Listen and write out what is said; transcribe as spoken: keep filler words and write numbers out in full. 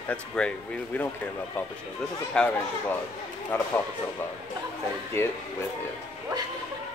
That's great. We, we don't care about Paw Patrol. This is a Power Ranger vlog, not a Paw Patrol vlog. So get with it.